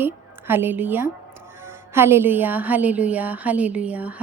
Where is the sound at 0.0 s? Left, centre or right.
Centre.